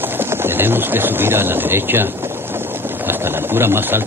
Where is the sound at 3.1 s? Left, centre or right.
Right.